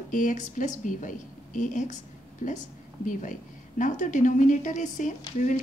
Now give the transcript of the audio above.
Ax plus by, ax plus by. Now the denominator is same, we will